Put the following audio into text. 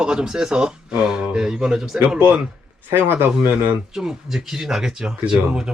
좀 세서 예, 이번에 좀 센 걸로 몇 번 사용하다 보면은 좀 이제 길이 나겠죠. 그죠. 지금은 좀.